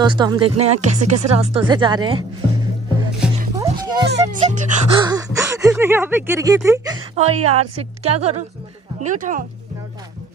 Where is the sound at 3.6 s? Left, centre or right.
Centre.